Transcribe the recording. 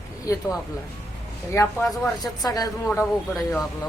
येतो आपला. तर या 5 वर्षात सगळ्यात मोठा बोकडा येतो आपला.